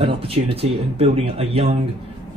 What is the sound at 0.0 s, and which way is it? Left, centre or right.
Speech, right.